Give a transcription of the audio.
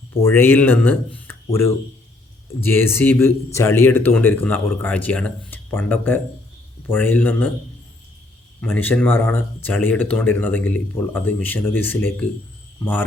പുഴയിൽ നിന്ന് ഒരു JCB ചളിയെടുത്തുകൊണ്ടിരിക്കുന്ന ഒരു കാഴ്ചയാണ്. പണ്ടൊക്കെ പുഴയിൽ നിന്ന് മനുഷ്യന്മാരാണ് ചളിയെടുത്തുകൊണ്ടിരുന്നതെങ്കിൽ ഇപ്പോൾ അത് മിഷനറീസിലേക്ക് മാറി.